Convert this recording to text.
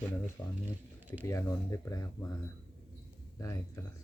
คุณอนุสรณ์ ติปยานนท์ได้แปลออกมา ได้สละ